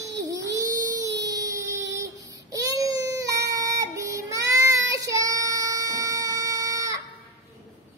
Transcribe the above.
Illa bima syaa.